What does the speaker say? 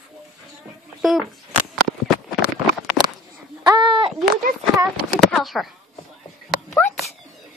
Boop. You just have to tell her. What?